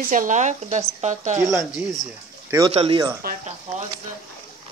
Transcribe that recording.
Lá das patas. Tillandsia. Tem outra ali, ó. Pata rosa.